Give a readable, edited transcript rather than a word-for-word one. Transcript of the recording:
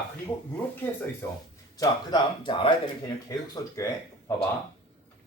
그리고 이렇게 써 있어. 자, 그 다음 이제 알아야 되는 개념 계속 써줄게. 봐봐.